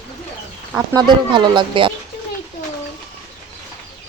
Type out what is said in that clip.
আপনাদেরও ভালো লাগবে।